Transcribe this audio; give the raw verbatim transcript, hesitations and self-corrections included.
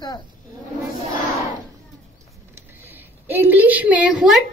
English में what.